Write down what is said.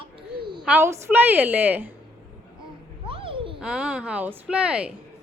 House fly അല്ലേ? ആ, house fly.